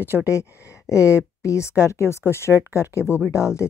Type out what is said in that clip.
छोटे पीस करके उसको श्रेड करके वो भी डाल देती।